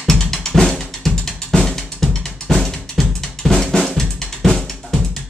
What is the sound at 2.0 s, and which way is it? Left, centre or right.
Drum kit, centre.